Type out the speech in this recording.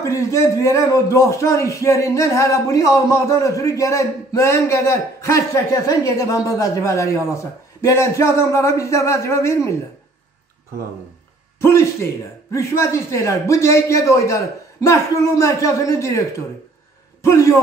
Prezident verən o 90 iş yerindən hələ bunu almaqdan ötürü gərək müəyyən qədər xərc çəkəsən, gedib həmin vəzifələri alasan. Beləncə adamlara bizdə vəzifə vermirlər. Pul alır. Pul istəyirlər, rüşvət istəyirlər. Bu deyir, get o idarə. Məşğulluq mərkəzinin direktoru. Pul yox.